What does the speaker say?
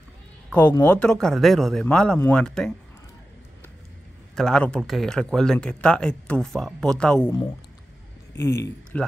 Con otro cardero de mala muerte. Claro, porque recuerden que esta estufa bota humo y la